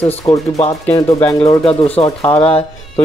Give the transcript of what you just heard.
Score की बात करें तो बेंगलोर का 218 है, तो।